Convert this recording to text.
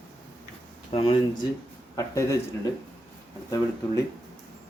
അപ്പോൾ നമ്മൾ ഇഞ്ചി കട്ട് ചെയ്ത് വെച്ചിട്ടുണ്ട്. അടുത്ത വെളുത്തുള്ളി.